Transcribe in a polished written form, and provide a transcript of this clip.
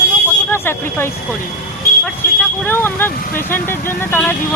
কতটা স্যাক্রিফাইস করি, বাট সেটা করেও আমরা পেশেন্টের জন্য তারা জীবন।